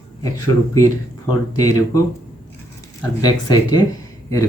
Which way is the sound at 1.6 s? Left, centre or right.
Centre.